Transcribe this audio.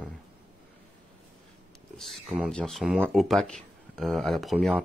comment dire, sont moins opaques à la première.